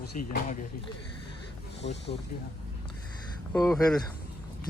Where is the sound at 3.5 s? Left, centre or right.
Centre.